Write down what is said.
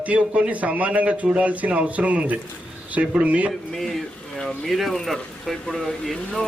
ప్రతి ఒక్కరిని సమానంగా చూడాల్సిన అవసరం ఉంది. సో ఇప్పుడు మీరే ఉన్నారు. సో ఇప్పుడు ఎన్నో.